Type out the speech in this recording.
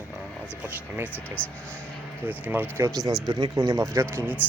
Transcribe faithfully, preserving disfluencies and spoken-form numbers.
A, a zobaczcie na miejscu, to jest tutaj taki malutki odprysk na zbiorniku, nie ma wgniotki, nic.